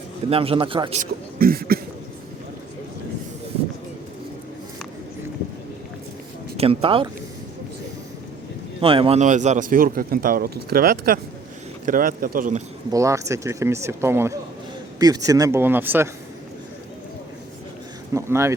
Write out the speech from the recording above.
Підемо вже на Краківську. Кентавр. Ну, я маю на увазі зараз фігурка кентавра. Тут креветка. Креветка теж у них була акція кілька місяців тому. Пів ціни було на все. Ну, навіть.